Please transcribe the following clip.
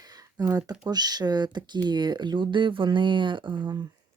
Також такі люди, вони.